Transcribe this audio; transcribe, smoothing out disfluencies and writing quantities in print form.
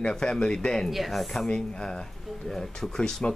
The family Den coming to Christmas.